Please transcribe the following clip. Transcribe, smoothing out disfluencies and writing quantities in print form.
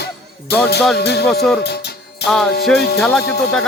10 10 20 বছর সেই খেলা কিন্তু দেখা।